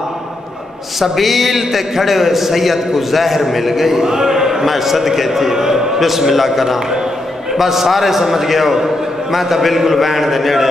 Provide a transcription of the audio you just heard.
سبیل تے کھڑے ہوئے سید کوں زہر مل ڳئی۔ میں صدقے تھی، بسم اللہ کراں۔ بس سارے سمجھ ڳئے ہو، میں تاں بالکل ویݨ دے نیڑے۔